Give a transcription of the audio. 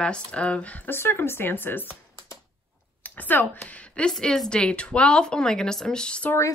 Best of the circumstances. So this is day 12. Oh my goodness, I'm sorry.